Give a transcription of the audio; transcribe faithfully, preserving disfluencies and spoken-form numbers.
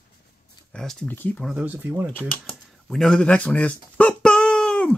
Asked him to keep one of those if he wanted to. We know who the next one is. Boom, boom!